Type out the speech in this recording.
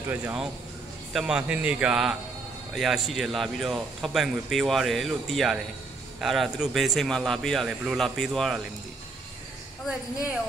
အတွက်ကြောင့် တပ်မ 22 က အရာရှိတွေလာပြီးတော့ ထောက်ပံ့ငွေပေးသွားတယ်လို့သိရတယ်။ အဲ့ဒါသူတို့ဘယ်အချိန်မှလာပေးတာလဲ၊ ဘယ်လိုလာပေးသွားတာလဲမသိဘူး။ ဟုတ်ကဲ့၊ ဒီနေ့